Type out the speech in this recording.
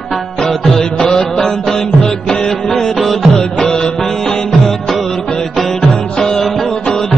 دای پتان دایم تکه خیرو لگبینا کور گای ډنګ۔